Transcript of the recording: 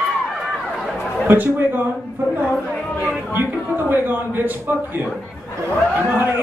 Put your wig on. Put it on. You can put the wig on, bitch. Fuck you. You know how to